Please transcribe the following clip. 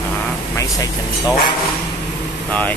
Đó, máy xay sinh tố. Rồi.